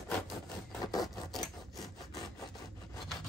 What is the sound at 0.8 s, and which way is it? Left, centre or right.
Rub, centre.